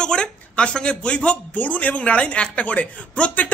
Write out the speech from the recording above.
করে, তার সঙ্গে বৈভব, বরুণ এবং নারায়ণ একটা করে। প্রত্যেকটা।